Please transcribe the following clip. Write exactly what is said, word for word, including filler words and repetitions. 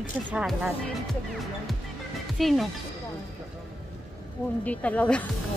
Sa salad. Sino? Oh, hindi talaga.